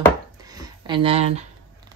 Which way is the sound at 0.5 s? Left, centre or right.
Centre.